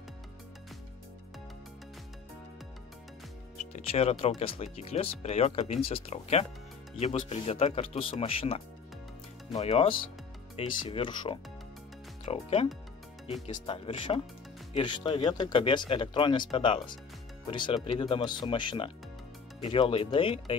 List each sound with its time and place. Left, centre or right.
3.5 s speech: left
13.7 s speech: centre